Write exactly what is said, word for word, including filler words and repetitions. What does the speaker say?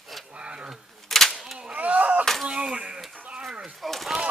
That ladder. Oh, just throwing it at Cyrus. Oh.